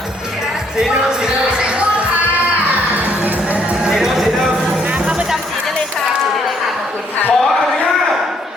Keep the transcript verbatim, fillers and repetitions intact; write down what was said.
สีเดิมสีเดิม สีม่วงค่ะ สีเดิมสีเดิม เข้าประจำสีได้เลยค่ะ สีได้เลยค่ะ ขอบคุณค่ะ ขออนุญาต